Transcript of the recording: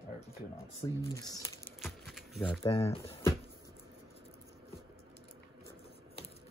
All right, we're good on sleeves. We got that.